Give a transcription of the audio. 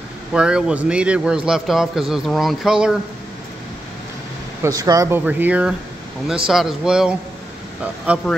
Where it was needed, where it was left off because it was the wrong color. Put scribe over here on this side as well. Upper